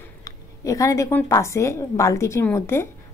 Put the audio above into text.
এখানে দেখুন পাশে বালতিটির মধ্যে